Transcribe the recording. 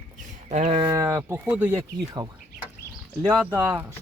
По ходу як їхав. Ляда.